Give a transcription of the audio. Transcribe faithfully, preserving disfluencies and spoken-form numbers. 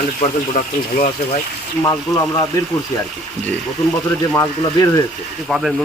Hundred percent production ভালো আছে ভাই। মাছগুলো আমরা বের করছি আর কি। জি। নতুন বছরে যে মাছগুলো বের হয়েছে পাবেন।